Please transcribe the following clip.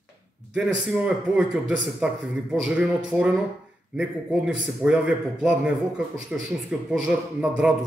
Денес имаме повеќе од 10 активни пожари на отворено, неколку од нив се појавија попладнево, како што е шумскиот пожар над Радовиш.